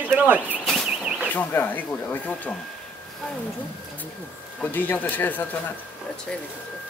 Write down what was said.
Çon gra, iku, o qutë tonë. Ku di gjë të shkresë atë natë?